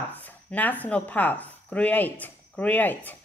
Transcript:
National parks, create, create.